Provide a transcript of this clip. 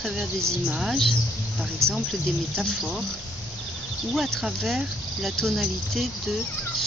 Travers des images, par exemple des métaphores, ou à travers la tonalité de